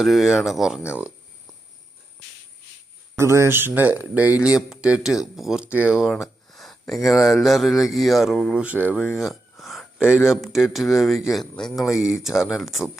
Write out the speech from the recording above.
രൂപയാണ് കുറഞ്ഞത്. ഇമിഗ്രേഷന്റെ daily update പൂർത്തിയാവുകയാണ്. നിങ്ങൾ എല്ലാവരിലേക്കും ഈ അറിവുകൾ ഷെയർ ചെയ്യുക. ഡെയിലി അപ്ഡേറ്റ് ലഭിക്കാൻ നിങ്ങൾ ഈ ചാനൽ.